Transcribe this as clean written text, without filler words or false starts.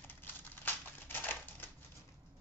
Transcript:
(no speech)